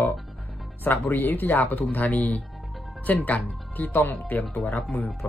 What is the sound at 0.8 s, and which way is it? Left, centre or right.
Speech, left.